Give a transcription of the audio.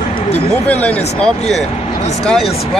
The moving lane is up here. The sky is.